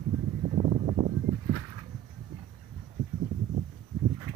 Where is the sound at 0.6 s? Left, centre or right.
Centre.